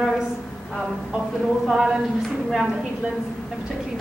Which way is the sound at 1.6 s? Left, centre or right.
Centre.